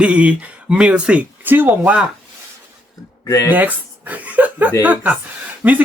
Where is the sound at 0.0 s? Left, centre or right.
Centre.